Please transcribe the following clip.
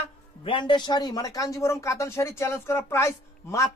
ব্র্যান্ডের শাড়ি, মানে কাঞ্জিভরম কাতান শাড়ি, চ্যালেঞ্জ করা প্রাইস মাত্র।